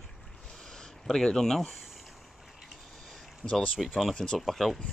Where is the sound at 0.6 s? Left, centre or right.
Centre.